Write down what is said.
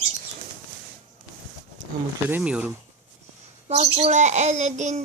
Ama göremiyorum. Bak buraya elledin.